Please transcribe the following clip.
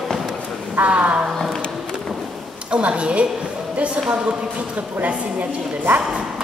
Aux mariés de se rendre au pupitre pour la signature de l'acte.